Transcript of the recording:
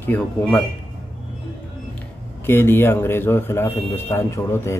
की हुकूमत के लिए अंग्रेज़ों के ख़िलाफ़ हिंदुस्तान छोड़ो।